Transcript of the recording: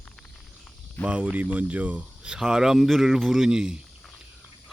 마을이 먼저 사람들을 부르니.